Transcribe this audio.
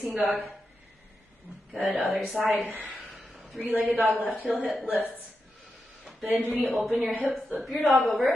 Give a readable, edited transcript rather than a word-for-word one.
Dog. Good, other side. Three-legged dog, left heel hip lifts. Bend your knee, open your hip, flip your dog over.